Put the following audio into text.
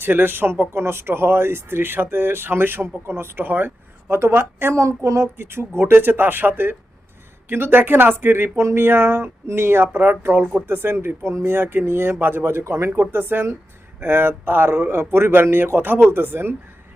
ছেলের সম্পর্ক নষ্ট হয়, স্ত্রীর সাথে স্বামীর সম্পর্ক নষ্ট হয়, অথবা এমন কোনো কিছু ঘটেছে তার সাথে। কিন্তু দেখেন আজকে রিপন মিয়া নিয়ে আপনারা ট্রল করতেছেন, রিপন মিয়াকে নিয়ে বাজে বাজে কমেন্ট করতেছেন, তার পরিবার নিয়ে কথা বলতেছেন।